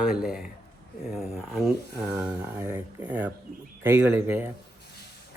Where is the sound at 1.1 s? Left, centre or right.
Centre.